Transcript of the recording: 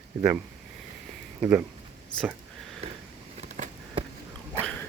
Ідемо. Ідемо. Все.